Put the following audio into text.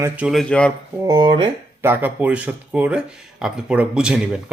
চলে যাওয়ার পরে টাকা পরিশোধ করে আপনি প্রোডাক্ট বুঝে নেবেন।